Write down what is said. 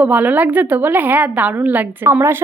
ভালো লাগছে তো? বলে হ্যাঁ দারুণ লাগছে। আমরা।